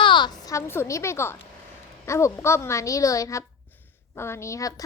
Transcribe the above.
ทำสูตรนี้ไปก่อน นะผมก็ประมาณนี้เลยครับ ประมาณนี้ครับ